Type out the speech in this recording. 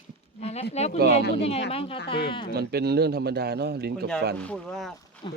แล้วคุณยายพูดยังไงบ้างคะตา มันเป็นเรื่องธรรมดาเนาะลิ้นกับฟัน พูดว่า